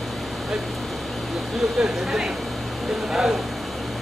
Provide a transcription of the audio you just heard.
¿El tuyo qué es? ¿El de Mateo?